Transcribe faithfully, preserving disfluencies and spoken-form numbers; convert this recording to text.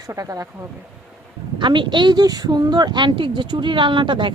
টাকা রাখা হবে। আমি এই যে সুন্দর অ্যান্টিক যে চুড়ির আলনাটা দেখ।